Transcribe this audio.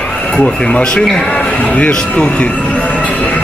Кофемашины, две штуки.